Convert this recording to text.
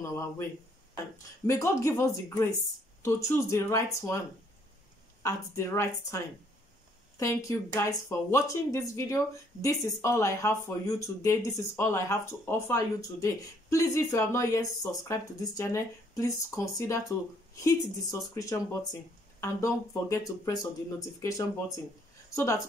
Our way. May God give us the grace to choose the right one at the right time. Thank you guys for watching this video. This is all I have for you today. This is all I have to offer you today. Please, if you have not yet subscribed to this channel, please consider to hit the subscription button and don't forget to press on the notification button so that